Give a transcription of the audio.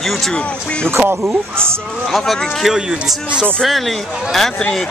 YouTube. You call who? I'm gonna fucking kill you. So apparently, Anthony